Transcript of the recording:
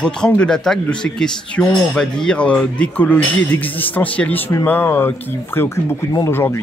Votre angle d'attaque de ces questions, on va dire, d'écologie et d'existentialisme humain qui préoccupent beaucoup de monde aujourd'hui.